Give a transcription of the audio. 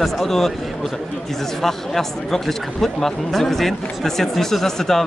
Das Auto oder dieses Fach erst wirklich kaputt machen, so gesehen. Das ist jetzt nicht so, dass du da